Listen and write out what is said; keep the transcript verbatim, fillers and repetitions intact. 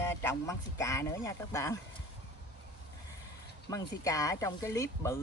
Trồng măng xì cà nữa nha các bạn. Măng xì cà ở trong cái clip bự.